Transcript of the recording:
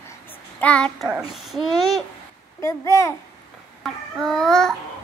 Satu, B. Satu.